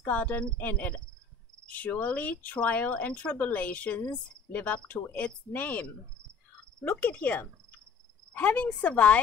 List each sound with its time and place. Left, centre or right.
0.0 s a woman's voice: centre